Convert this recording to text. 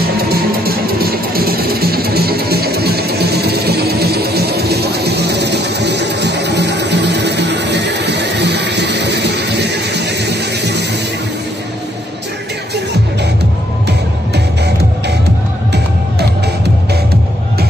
(no speech)